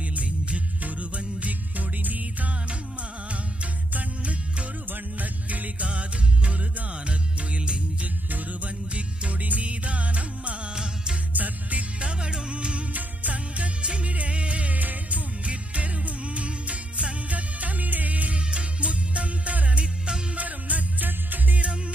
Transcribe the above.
நெஞ்சுக்கொரு வஞ்சிக் கொடி நீதானம்மா, கண்ணுக்கொரு வண்ணக் கிளி காதுக்கொரு கானக்குயில் நெஞ்சுக்கொரு வஞ்சிக் கொடி நீதானம்மா. தத்தித் தவழும் தங்கச்சிமிழே பொங்கிப் பெருகும் சங்கத்தமிழே, முத்தம் தர நித்தம் வரும் நட்சத்திரம்.